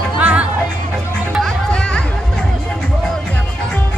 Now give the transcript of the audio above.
हाँ।